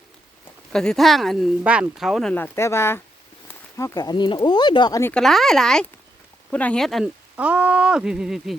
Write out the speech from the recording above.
ก็สิทางอันบ้านเขานั่นล่ะแต่ว่า เฮาก็อันนี้เนาะโอ้ยดอกอันนี้ก็หลายหลาย พุ่นน่ะเฮ็ดอันอ๋อพี่พี่พี่พี่